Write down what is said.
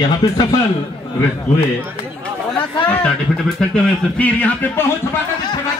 यहाँ पे सफल हुए। चार डिफेंडर पर खेलते हुए फिर यहाँ पे बहुत।